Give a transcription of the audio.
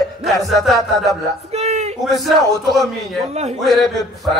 Karisa t'a ta dabila. U bɛ siran o tɔgɔ min ɲɛ, u yɛrɛ bɛ fara.